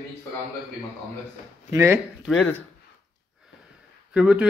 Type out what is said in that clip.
Niet veranderen voor iemand anders, hè. Nee, ik weet het. Je moet u